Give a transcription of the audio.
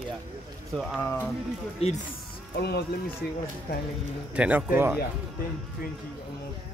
Yeah. So it's almost, let me see, what's the time again? 10 o'clock. 10, yeah, 10:20 almost.